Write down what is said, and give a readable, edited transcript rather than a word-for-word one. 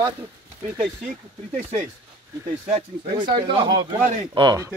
4, 35, 36, 37, 38, 39, 40. Ó.